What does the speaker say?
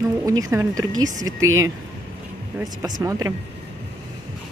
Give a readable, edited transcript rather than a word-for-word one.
Ну, у них, наверное, другие святые. Давайте посмотрим.